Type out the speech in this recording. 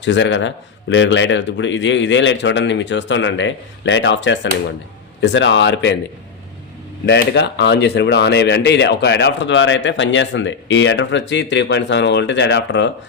చూసారు కదా, ఇప్పుడు లైట్ ఇప్పుడు ఇదే లైట్ చూడండి, మీరు చూస్తూ ఉండండి. లైట్ ఆఫ్ చేస్తాను ఇంకోండి, చూసారా ఆరిపోయింది. డైరెక్ట్గా ఆన్ చేసాను, ఇప్పుడు ఆన్ అయిపోయింది. అంటే ఇది ఒక అడాప్టర్ ద్వారా అయితే పనిచేస్తుంది. ఈ అడాప్టర్ వచ్చి 3.7 వోల్టేజ్ అడాప్టర్.